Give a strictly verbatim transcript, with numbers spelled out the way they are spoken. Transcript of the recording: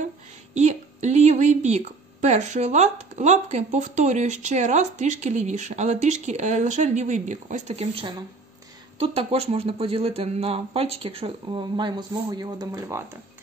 І лівий бік першої лапки повторюю ще раз трішки лівіше, але трішки, лише лівий бік, ось таким чином. Тут також можна поділити на пальчики, якщо маємо змогу його домалювати.